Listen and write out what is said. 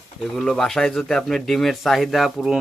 এগুলো বাসায় যদি আপনি ডিমের চাহিদা পূরণ।